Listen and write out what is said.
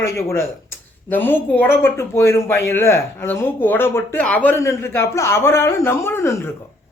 முளைக்கக்கூடாது. இந்த மூக்கு உடப்பட்டு போயிருப்பாங்கல்ல, அந்த மூக்கு உடப்பட்டு அவரும் நின்றுருக்காப்புல, அவராலும் நம்மளும் நின்றுருக்கோம்.